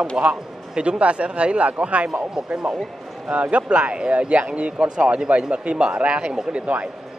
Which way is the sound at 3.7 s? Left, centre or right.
Right.